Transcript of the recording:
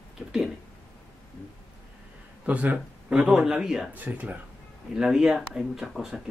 Que obtiene. Entonces, como todo en la vida. Sí, claro. En la vida hay muchas cosas que